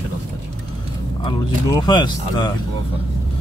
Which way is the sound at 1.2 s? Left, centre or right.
Centre.